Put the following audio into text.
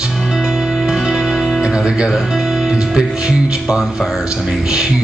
You know, they got these big, huge bonfires. I mean, huge.